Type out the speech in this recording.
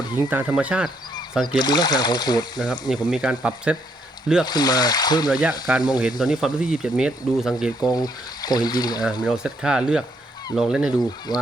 หินตามธรรมชาติ สังเกตดูลักษณะของโขดนะครับนี่ผมมีการปรับเซตเลือกขึ้นมาเพิ่มระยะการมองเห็นตอนนี้ความลึกที่ 27 เมตร ดูสังเกตกองหินจริงเราเซตค่าเลือกลองเล่นให้ดูว่า